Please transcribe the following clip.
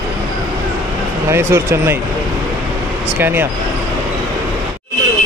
Mysuru Chennai Scania.